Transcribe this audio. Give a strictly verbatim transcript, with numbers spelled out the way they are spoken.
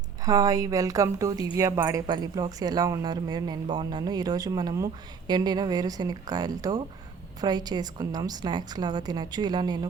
Hi, welcome to Divya Badepalli blogs. ఎలా ఉన్నారు మీరు? నేను బాగున్నాను. ఈరోజు మనము ఎండిన వేరుశెనగకాయలతో ఫ్రై చేసుకుందాం. స్నాక్స్ లాగా తినచ్చు. ఇలా నేను.